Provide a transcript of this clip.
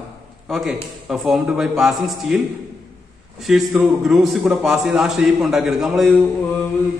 Okay, formed by passing steel sheets through grooves കൂടെ pass ചെയ്ത് ആ ഷേപ്പ് ഉണ്ടാക്കിയെടുക്കുക. നമ്മൾ.